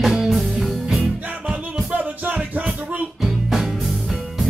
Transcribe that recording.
Got my little brother Johnny Conqueroo.